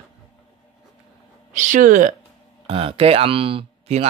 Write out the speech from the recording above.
Sư, cái âm phiên.